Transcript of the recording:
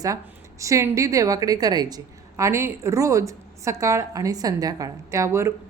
शेंडी देवाकडे करायची आणि रोज सकाळ आणि संध्याकाळ त्यावर.